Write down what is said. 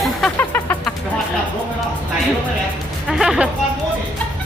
ไปหอดจับลงไปเนาะไหลลงไปเลย ก้อนโม้ย